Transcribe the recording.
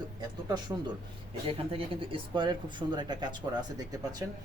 এতটা সুন্দর, এই যে এখান থেকে কিন্তু স্কোয়ারের খুব সুন্দর একটা কাজ করা আছে, দেখতে পাচ্ছেন।